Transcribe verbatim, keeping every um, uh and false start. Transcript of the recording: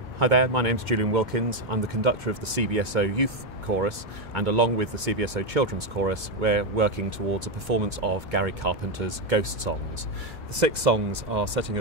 Hi there, my name's Julian Wilkins. I'm the conductor of the C B S O Youth Chorus, and along with the C B S O Children's Chorus, we're working towards a performance of Gary Carpenter's Ghost Songs. The six songs are setting